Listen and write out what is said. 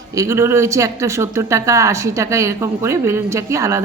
এগুলো রয়েছে একটা 70 টাকা, 80 টাকা, এরকম করে বেলুন চাকি আলাদা।